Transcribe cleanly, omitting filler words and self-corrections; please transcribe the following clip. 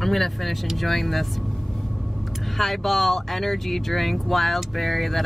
I'm gonna finish enjoying this highball energy drink, Wildberry, that